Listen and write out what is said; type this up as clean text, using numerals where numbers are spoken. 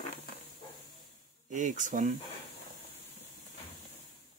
AX1.